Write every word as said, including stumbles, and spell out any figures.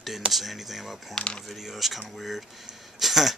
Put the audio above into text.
Didn't say anything about porn in my video. It's kinda weird.